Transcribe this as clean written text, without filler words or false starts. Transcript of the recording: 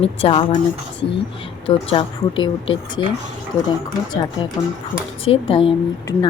আমি চা বানাচ্ছি, তো চা ফুটে উঠেছে। তো দেখো চাটা এখন ফুটছে, তাই আমি একটু।